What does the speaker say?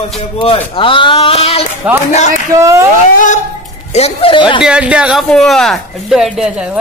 એક અડ્ડે અડ્ડે કાપુ. અડ્ડે અડ્ડે.